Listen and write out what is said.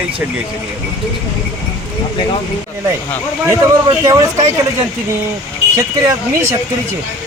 Tension घ्यायचं नाही या गोष्टीचं. आपल्या गावात आहे. हे तर बरोबर. त्यावेळेस काय केलं जनतेने? शेतकरी, आज मी शेतकरीचे.